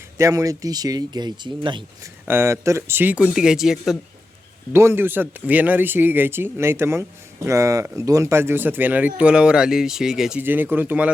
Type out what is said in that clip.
त्यामुळे ती शेळी घ्यायची नाही. तर शेळी कोणती घ्यायची? एक तर 2 दिवसात वेणारी शेळी घ्यायची, नाही तर मग 2-5 दिवसात वेणारी तोलावर आलेली शेळी घ्यायची, जेणेकरून तुम्हाला.